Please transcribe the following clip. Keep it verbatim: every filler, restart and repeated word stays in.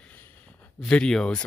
videos.